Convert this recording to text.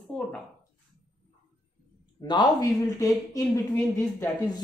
4 now. Now we will take in between this, that is